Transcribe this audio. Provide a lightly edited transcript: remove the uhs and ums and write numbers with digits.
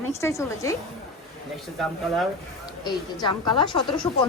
নেক্সটটাই চলে যাই। নেক্সট জাম কালার। এই যে জাম কালার, 1750।